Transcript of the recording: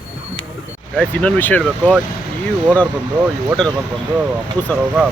Guys, ಇನ್ನೊಂದು ವಿಷಯ ಹೇಳಬೇಕು. ಈ ಓನರ್ ಬಂದು, ಈ ಹೋಟೆಲ್ ಓನರ್ ಬಂದು ಅಪ್ಪು ಸರ್ ಅವರ.